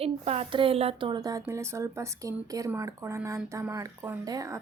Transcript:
ಇನ್ನು ಪಾತ್ರೆ ಎಲ್ಲ ತೊಳೆದಾದ್ಮೇಲೆ ಸ್ವಲ್ಪ ಸ್ಕಿನ್ ಕೇರ್ ಮಾಡ್ಕೊಳ್ಳೋಣ ಅಂತ ಮಾಡಿಕೊಂಡೆ.